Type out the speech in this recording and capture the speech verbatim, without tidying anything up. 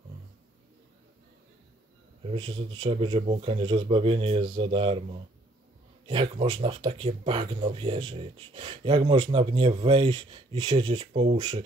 Wiecie co, to trzeba być obłąkanie, że zbawienie jest za darmo. Jak można w takie bagno wierzyć? Jak można w nie wejść i siedzieć po uszy?